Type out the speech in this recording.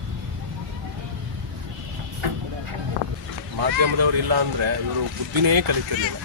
ಮಾಧ್ಯಮದವ್ರು ಇಲ್ಲ ಅಂದ್ರೆ ಇವರು ಬುದ್ಧಿನೇ ಕಲಿತಿರ್ಲಿಲ್ಲ.